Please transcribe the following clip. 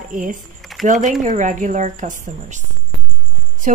Is building your regular customers. So